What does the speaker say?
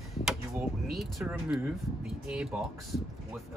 You will need to remove the air box with a